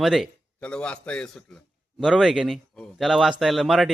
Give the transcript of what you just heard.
मध्ये. त्याला वाचता ये सुटलं. बरोबर आहे की नाही? हो. त्याला वाचता यायला मराठी.